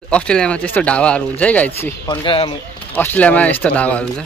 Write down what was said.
अस्ट्रेलियामा चाहिँ यस्तो ढाबाहरू हुन्छ है गाइज, अस्ट्रेलियामा यस्तो ढाबाहरू हुन्छ।